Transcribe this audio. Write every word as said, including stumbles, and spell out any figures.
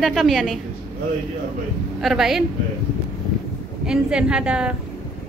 هذا كم يعني؟ هذا يجي أربعين. أربعين؟ إيه. انزين هذا.